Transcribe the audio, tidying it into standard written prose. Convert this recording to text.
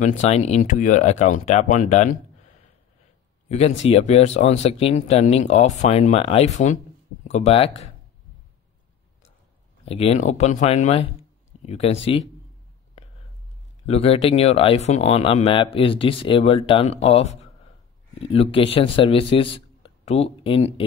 Sign into your account. Tap on done. You can see appears on screen turning off Find My iPhone. Go back. Again open Find My. You can see locating your iPhone on a map is disabled. Turn off location services to enable.